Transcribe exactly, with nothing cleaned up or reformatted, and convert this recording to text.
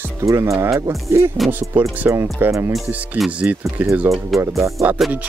Mistura na água e vamos supor que você é um cara muito esquisito que resolve guardar lata de.